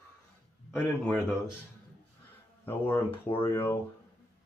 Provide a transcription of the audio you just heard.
I didn't wear those. I wore Emporio.